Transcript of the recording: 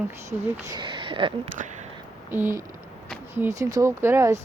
Kişilik Yiğit'in tavukları.